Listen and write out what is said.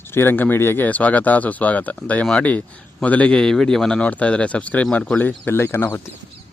ಶ್ರೀರಂಗ ಮೀಡಿಯಾಗೆ ಸ್ವಾಗತ ಸುಸ್ವಾಗತ. ದಯಮಾಡಿ ಮೊದಲಿಗೆ ಈ ವಿಡಿಯೋವನ್ನು ನೋಡ್ತಾ ಇದ್ದರೆ ಸಬ್ಸ್ಕ್ರೈಬ್ ಮಾಡ್ಕೊಳ್ಳಿ, ಬೆಲ್ಲೈಕನ್ನ ಒತ್ತಿ.